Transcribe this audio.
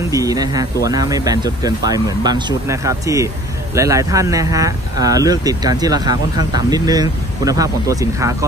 ดีนะฮะตัวหน้าไม่แบนจนเกินไปเหมือนบางชุดนะครับที่หลายๆท่านนะฮะเลือกติดกันที่ราคาค่อนข้างต่ำนิดนึงคุณภาพของตัวสินค้าก็